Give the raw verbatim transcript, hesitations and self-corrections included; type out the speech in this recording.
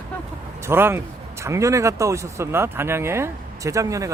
저랑 작년에 갔다 오셨었나? 단양에? 재작년에.